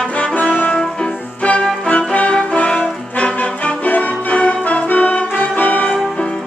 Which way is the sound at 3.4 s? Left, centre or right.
Left.